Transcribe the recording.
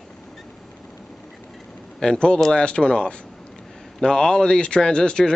And pull the last one off. Now all of these transistors